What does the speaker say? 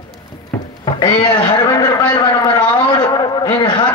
ये हरविंदर पहलवान मरौड़ इन हाथ।